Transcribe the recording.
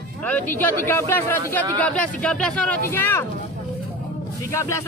Rawit 3 13, rawit 3 13, 13 rawit 3 ya. 13.